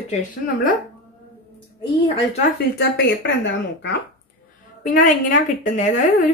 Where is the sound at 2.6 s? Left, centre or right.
Left.